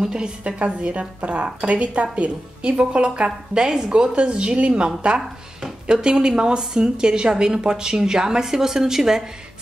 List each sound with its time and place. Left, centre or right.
0.0 s a woman's voice: centre
0.8 s a woman's voice: right; by 9.2 s centre